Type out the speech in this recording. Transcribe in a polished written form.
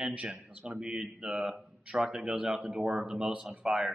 Engine. It's going to be the truck that goes out the door the most on fire.